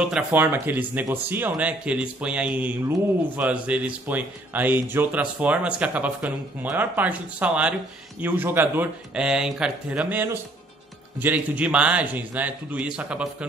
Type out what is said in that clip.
Outra forma que eles negociam, né? Que eles põem aí em luvas, eles põem aí de outras formas, que acaba ficando com maior parte do salário e o jogador em carteira menos. Direito de imagens, né? Tudo isso acaba ficando.